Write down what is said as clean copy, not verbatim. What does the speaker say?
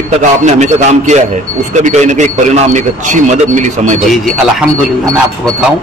तक आपने हमेशा काम किया है, उसका भी कहीं ना कहीं एक परिणाम, एक अच्छी मदद मिली समय पर। जी जी, अल्हम्दुलिल्लाह। मैं आपको बताऊं।